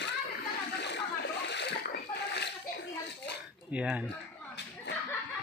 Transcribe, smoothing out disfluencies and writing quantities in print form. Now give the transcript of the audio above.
Yan.